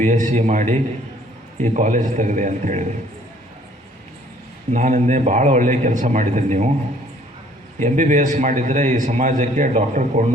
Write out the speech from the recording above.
BSc ಮಾಡಿ ಈ college ತೆಗೆದೆ ಅಂತ ಹೇಳಿದರು. ನಾನಂದೆ, ಭಾಳ ಒಳ್ಳೆಯ ಕೆಲಸ ಮಾಡಿದ್ರಿ ನೀವು. MBBS ಮಾಡಿದರೆ ಈ ಸಮಾಜಕ್ಕೆ ಡಾಕ್ಟರ್.